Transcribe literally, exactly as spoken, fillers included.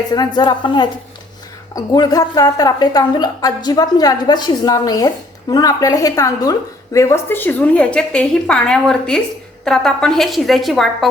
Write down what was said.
ना, जर आपण ह्यात गूळ घातला तर आपले तांदूळ अजिबात म्हणजे अजिबात शिजणार नाही आहेत. म्हणून आपल्याला हे तांदूळ व्यवस्थित शिजवून घ्यायचे, तेही पाण्यावरतीच. तर आता आपण हे शिजायची वाट पाहू.